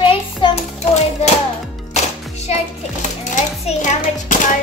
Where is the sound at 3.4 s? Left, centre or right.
Left.